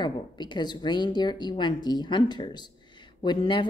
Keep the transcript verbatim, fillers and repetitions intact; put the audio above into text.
Because reindeer Ewenki hunters would never.